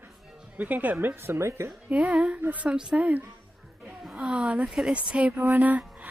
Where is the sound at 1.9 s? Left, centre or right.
Right.